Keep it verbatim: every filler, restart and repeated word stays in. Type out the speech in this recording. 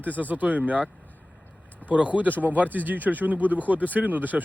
За той аміак. Порахуйте, що вам вартість діючої речовини буде виходити все рівно дешевше.